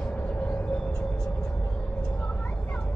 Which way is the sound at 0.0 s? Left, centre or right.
Left.